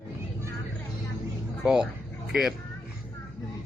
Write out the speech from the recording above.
เกาะเกร็ด